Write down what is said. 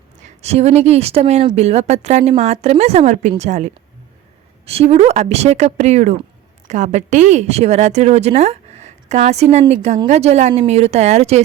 శివునికి ఇష్టమైన బిల్వపత్రాన్ని మాత్రమే సమర్పించాలి. శివుడు అభిషేక ప్రియుడు కాబట్టి శివరాత్రి రోజున కాసినన్ని గంగా జలాన్ని మీరు తయారు.